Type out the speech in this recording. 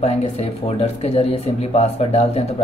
पाएंगे save folders के जरिए। सिंपली पासवर्ड डालते हैं तो।